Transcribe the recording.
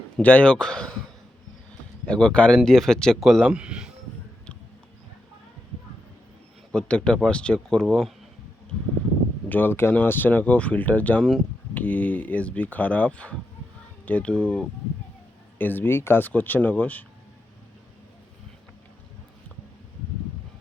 যাই হোক, একবার কারেন্ট দিয়ে ফের চেক করলাম, প্রত্যেকটা পার্টস চেক করব। জল কেন আসছে না কো, ফিল্টার জাম কি এসবি খারাপ, যেহেতু এসবি কাজ করছে না কোষ।